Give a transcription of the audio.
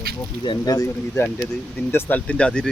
ഇത് എന്റെത്, ഇത് എന്റെത്, ഇതിന്റെ സ്ഥലത്തിന്റെ അതിര്.